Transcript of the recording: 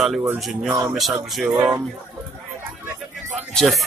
Leroy Junior, Meshak Jérôme, Jeff.